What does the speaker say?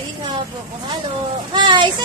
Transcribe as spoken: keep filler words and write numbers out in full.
Iha, buko halo. Hi!